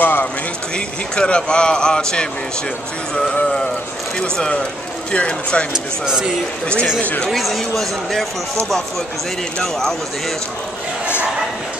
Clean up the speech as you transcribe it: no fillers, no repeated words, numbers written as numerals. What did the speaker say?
Man, he cut up all championships. He was a pure entertainment. See, the reason he wasn't there for the 4x4 because they didn't know I was the hedgehog.